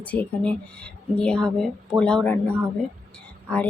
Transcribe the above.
এখানে ইয়ে হবে, পোলাও রান্না হবে। আর।